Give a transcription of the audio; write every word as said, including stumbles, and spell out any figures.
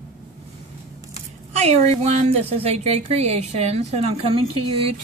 Hi everyone, this is A J Creations, and I'm coming to you